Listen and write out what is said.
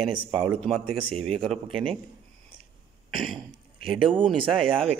කියන්නේ පාවුලුතුමත් එක්ක සේවය කරපු කෙනෙක් ලෙඩ වූ නිසා එයාව.